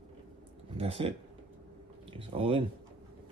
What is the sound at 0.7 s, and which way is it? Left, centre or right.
Speech, centre.